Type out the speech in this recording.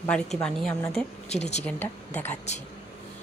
বাড়িতে বানিয়ে আপনাদের চিলি চিকেনটা দেখাচ্ছি।